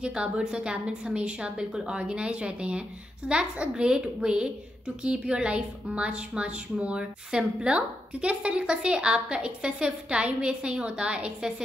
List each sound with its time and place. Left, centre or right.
0.0 s a woman's voice: centre